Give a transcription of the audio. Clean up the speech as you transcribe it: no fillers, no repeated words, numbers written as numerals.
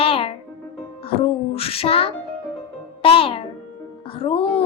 Pear. Груша. Pear.